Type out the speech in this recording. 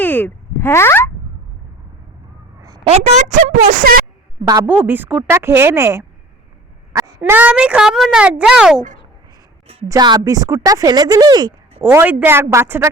হ্যাঁ, এটা হচ্ছে প্রসাদ। বাবু, বিস্কুটটা খেয়ে নে। না, আমি খাবো না, যাও। যা, বিস্কুটটা ফেলে দিলি। ওই দেখ বাচ্চাটা।